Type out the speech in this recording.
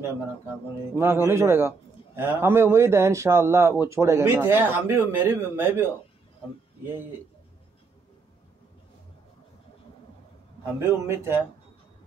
इमरान खान नहीं छोड़ेगा। हमें उम्मीद है इंशाअल्लाह वो छोड़ेगा। उम्मीद है, हम भी, मैं भी, हम भी उम्मीद है।